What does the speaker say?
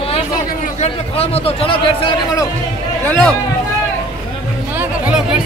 Gate पे खड़ा मत हो, चलो गेट से आगे बढ़ो, चलो चलो गेट।